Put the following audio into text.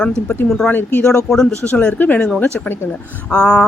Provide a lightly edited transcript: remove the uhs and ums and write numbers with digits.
233 ரூபான்னு இருக்குது. இதோட கோடும் டிஸ்கிரிப்ஷனில் இருக்குது. வேணுங்கிறவங்க செக் பண்ணிக்கோங்க.